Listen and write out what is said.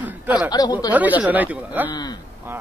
だからあれ本当に悪い人じゃないってことだな。うん。